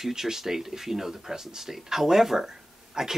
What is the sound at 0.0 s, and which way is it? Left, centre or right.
Speech, centre.